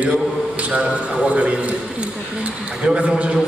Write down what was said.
Usar agua caliente. Aquí lo que hacemos es un